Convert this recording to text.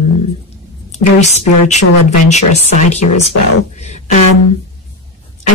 Very spiritual, adventurous side here as well. I